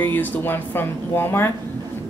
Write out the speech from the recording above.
Use the one from Walmart.